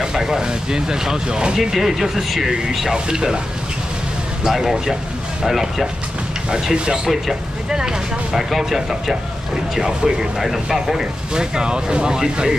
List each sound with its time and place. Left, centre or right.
0.0 s speech: centre
4.5 s speech: centre